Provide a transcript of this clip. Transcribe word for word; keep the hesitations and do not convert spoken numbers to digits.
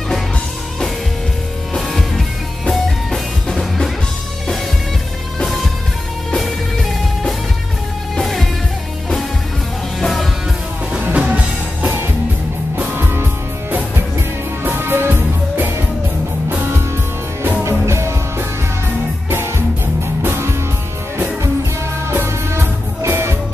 (no speech)